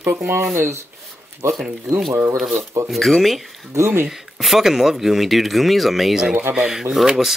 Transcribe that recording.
Pokemon is fucking Gooma or whatever the fuck it is. Goomy? Goomy. I fucking love Goomy, dude. Goomy's amazing. Right, well, how about Moon?